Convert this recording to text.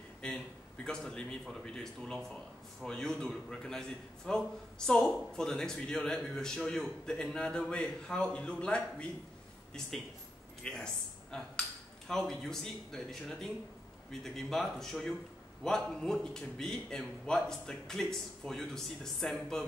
And because the limit for the video is too long for you to recognize it, so for the next video, right, we will show you the another way how it look like with this thing. Yes. How we use it, the additional thing with the gimbal to show you what mode it can be and what is the clicks for you to see the sample.